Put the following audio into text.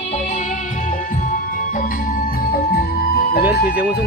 Iben pije mujunge.